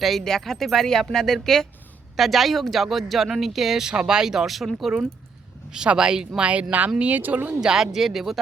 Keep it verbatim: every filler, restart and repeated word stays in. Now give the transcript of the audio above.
দেখাতে পারি আপনাদেরকে। তা যাই হোক, জগৎ জননীকে সবাই দর্শন করুন, সবাই মায়ের নাম নিয়ে চলুন, যার যে দেবতা।